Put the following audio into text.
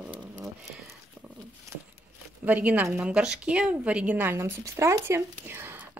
в оригинальном горшке, в оригинальном субстрате.